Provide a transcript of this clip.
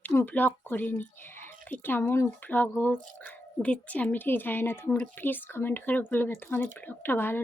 Blog করিনি, তাই কেমন ব্লগ হোক দিচ্ছি আমি ঠিক জানি না। তোমরা প্লিজ কমেন্ট করে বলবে তোমাদের ব্লগটা ভালো।